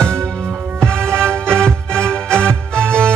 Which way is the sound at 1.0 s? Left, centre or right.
Right.